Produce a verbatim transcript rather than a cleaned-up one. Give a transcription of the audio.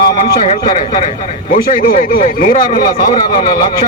ಮನುಷ್ಯ ಹೇಳ್ತಾರೆ. ಬಹುಶಃ ಇದು ನೂರಾರಲ್ಲ, ಸಾವಿರಾರಲ್ಲ, ಲಕ್ಷ.